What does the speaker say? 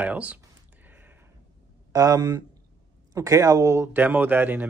Okay, I will demo that in a